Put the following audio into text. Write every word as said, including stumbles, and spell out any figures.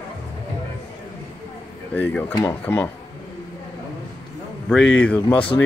There you go. Come on, come on. Breathe. Those muscles need.